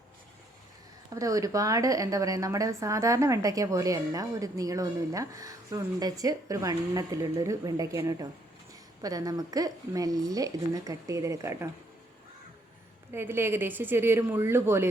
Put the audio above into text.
അപ്പോൾ ഒരുപാട് എന്താ പറയുക, നമ്മുടെ സാധാരണ വെണ്ടയ്ക്ക പോലെയല്ല, ഒരു നീളമൊന്നുമില്ല, ഒരു ഉണ്ടച്ച് ഒരു വണ്ണത്തിലുള്ളൊരു വെണ്ടയ്ക്കയാണ് കേട്ടോ. അപ്പോൾ അതാ നമുക്ക് മെല്ലെ ഇതൊന്ന് കട്ട് ചെയ്തെടുക്കാം കേട്ടോ. ഇതിൽ ഏകദേശം ചെറിയൊരു മുള്ള് പോലെ.